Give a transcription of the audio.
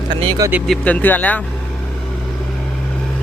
คันนี้ก็ดิบๆเถื่อนๆแล้ว